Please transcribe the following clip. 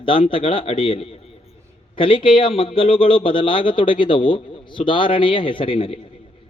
ಸಿದ್ಧಾಂತಗಳ ಅಡಿಯಲ್ಲಿ. ಕಲಿಕೆಯ ಮಗ್ಗಲುಗಳು ಬದಲಾಗತೊಡಗಿದವು ಸುಧಾರಣೆಯ ಹೆಸರಿನಲ್ಲಿ.